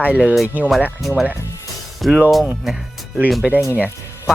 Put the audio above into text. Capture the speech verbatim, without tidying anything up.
เลยหิ้วมาแล้วหิ้วมาแล้ว ลงนะลืมไปได้ไงเนี่ย